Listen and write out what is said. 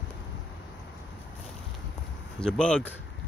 There's a bug.